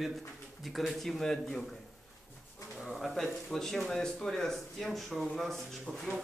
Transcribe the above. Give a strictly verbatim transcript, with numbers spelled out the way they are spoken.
Перед декоративной отделкой. Опять плачевная история с тем, что у нас шпаклевка.